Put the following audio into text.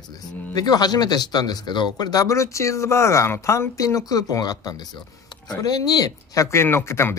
つです。で、今日初めて知ったんですけど、これダブルチーズバーガーの単品のクーポンがあったんですよ。それに100円乗っけても。